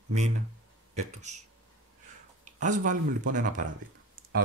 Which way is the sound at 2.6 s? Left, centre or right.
Right.